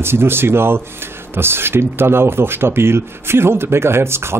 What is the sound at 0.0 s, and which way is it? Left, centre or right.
Speech, right.